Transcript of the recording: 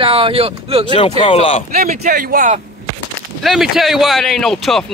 Down here. Look, let me tell you something. Let me tell you why. Let me tell you why it ain't no tough.